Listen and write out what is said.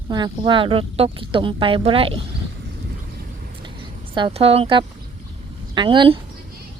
มาเพราะว่ารถตกขี้ตมไปบ่ได้ สาวทองกับ อาเงิน